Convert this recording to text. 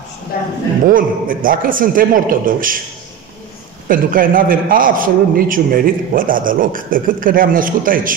Bun, dacă suntem ortodoxi, pentru că nu avem absolut niciun merit, bă, da, deloc, decât că ne-am născut aici.